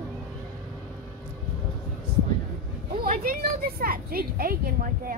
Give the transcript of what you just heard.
Oh, I didn't notice that big egg in right there.